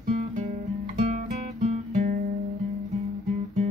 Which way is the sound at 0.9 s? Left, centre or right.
Right.